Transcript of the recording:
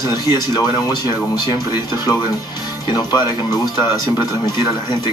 Energías y la buena música, como siempre, y este flow que no para, que me gusta siempre transmitir a la gente.